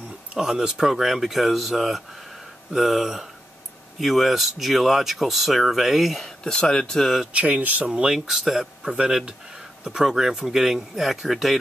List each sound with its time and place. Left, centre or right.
0.3 s speech: centre
6.4 s speech: centre
7.0 s speech: centre
7.3 s speech: right
7.9 s speech: centre